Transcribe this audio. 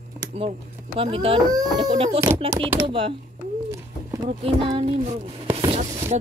Murag kuan bitaw dako-dako sa platito ba. Murag kinani murag.